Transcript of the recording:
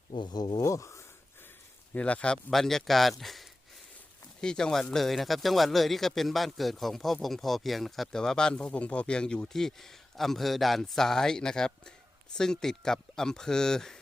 โอ้โห นี่แหละครับ บรรยากาศ ที่จังหวัดเลยนะครับ จังหวัดเลยนี่ก็เป็นบ้านเกิดของพ่อพงพอเพียงนะครับ แต่ว่าบ้านพ่อพงพอเพียงอยู่ที่อำเภอด่านซ้ายนะครับ ซึ่งติดกับอำเภอ